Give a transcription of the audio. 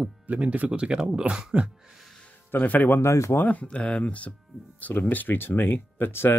blimmin' difficult to get hold of. Don't know if anyone knows why. It's a sort of mystery to me. But